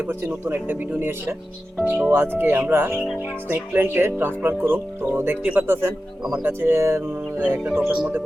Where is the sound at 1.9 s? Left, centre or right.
Centre.